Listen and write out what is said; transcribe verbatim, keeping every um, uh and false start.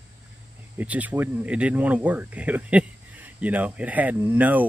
It just wouldn't, it didn't want to work. You know, it had no